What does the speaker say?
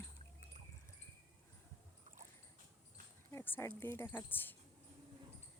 এক সাইড দিয়েই দেখাচ্ছি।